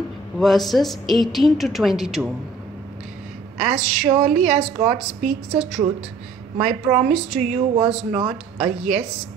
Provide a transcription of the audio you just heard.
verses 18 to 22. As surely as God speaks the truth, my promise to you was not a yes.